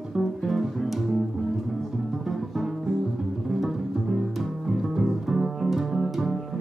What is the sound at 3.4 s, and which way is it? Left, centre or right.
Music, centre.